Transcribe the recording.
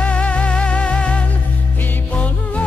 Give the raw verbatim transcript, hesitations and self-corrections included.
People.